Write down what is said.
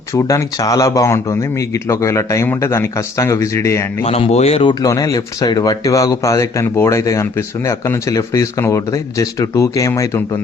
చూడడానికి చాలా బాగుంటుంది. మీకు ఇట్లా ఒకవేళ టైం ఉంటే దాన్ని ఖచ్చితంగా విజిట్ చేయండి. మనం పోయే రూట్ లోనే left side Vattivagu project అని బోర్డు అయితే కనిపిస్తుంది. అక్కడ నుంచి లెఫ్ట్ తీసుకుని పోతే జస్ట్ 2 km అయితే ఉంటుంది.